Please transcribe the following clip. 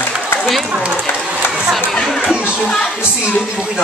Yung tissue, yung sili, hindi mo.